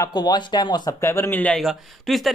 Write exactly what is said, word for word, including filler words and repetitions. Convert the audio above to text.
आपको watch time और subscriber मिल जाएगा। तो इस तरह।